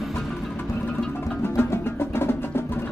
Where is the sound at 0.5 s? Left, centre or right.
Left.